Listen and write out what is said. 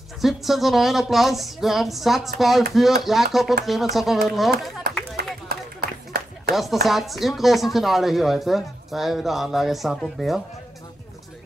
17:9 Applaus. Wir haben Satzball für Jakob und Clemens auf dem Wedelhof. Erster Satz im großen Finale hier heute bei der Anlage Sand und Meer.